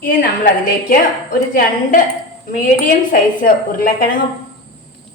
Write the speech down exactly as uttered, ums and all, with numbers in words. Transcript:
ഇനി നമ്മൾ അതിലേക്ക് ഒരു രണ്ട് മീഡിയം സൈസ് ഉരുളക്കിഴങ്ങ്.